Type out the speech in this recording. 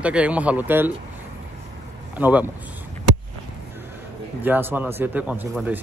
Ahorita que lleguemos al hotel, nos vemos. Ya son las 7:55.